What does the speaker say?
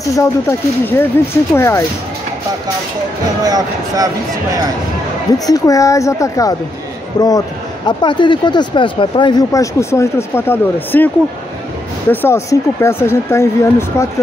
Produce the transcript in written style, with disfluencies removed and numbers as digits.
Esses adultos aqui de G, R$ 25. Atacado, qualquer um real que sai, R$ 25. R$ 25 atacado. Pronto. A partir de quantas peças, pai? Para envio para excursões transportadoras? 5? Pessoal, 5 peças a gente está enviando os 4.